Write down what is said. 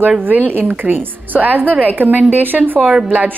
will increase. So as the recommendation for blood